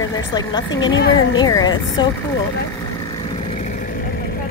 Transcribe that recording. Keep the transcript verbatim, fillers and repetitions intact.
And there's like nothing anywhere near it. It's so cool.